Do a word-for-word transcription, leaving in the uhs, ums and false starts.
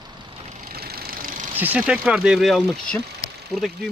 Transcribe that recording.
Sisi tekrar devreye almak için buradaki düğme